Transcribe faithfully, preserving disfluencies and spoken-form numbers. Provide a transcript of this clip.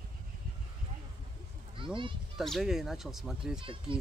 Ну, тогда я и начал смотреть, какие